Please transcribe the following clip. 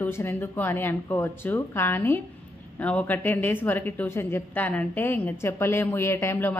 Tuition ఎందుకు అని అనుకోవచ్చు, కానీ ఒక 10 డేస్ వరకు ట్యూషన్ చెప్తానంటే ఇంక చెప్పలేము ఏ టైంలో.